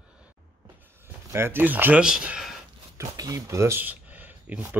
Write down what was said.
That is just to keep this in place.